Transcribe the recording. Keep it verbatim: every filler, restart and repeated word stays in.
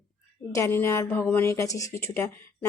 জানি না, আর ভগবানের কাছে কিছুটা।